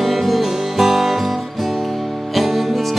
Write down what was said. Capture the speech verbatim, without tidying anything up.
Enemies.